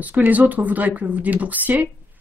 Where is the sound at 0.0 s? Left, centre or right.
Right.